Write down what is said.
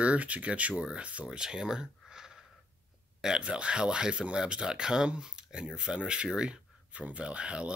To get your Thor's Hammer at valhalla-labs.com and your Fenris Fury from Valhalla